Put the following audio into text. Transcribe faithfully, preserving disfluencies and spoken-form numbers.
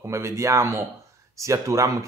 Come vediamo, sia Thuram.